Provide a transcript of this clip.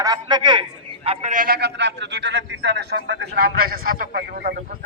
আর আপনাকে আপনার এলাকাতে রাত্রে 2টা না 3টা সন্ধ্যা দিয়েছেন, আমরা এসে ছাতক পাখির মতো।